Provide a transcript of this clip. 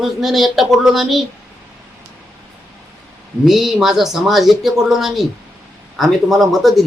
नाही ना एकटा पडलो ना मी, माझा समाज एकटे पडलो ना मी. आम्ही तुम्हाला मतं दिली.